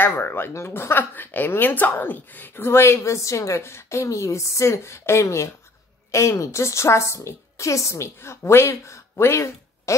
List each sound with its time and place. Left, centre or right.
0.0 s a woman's voice: left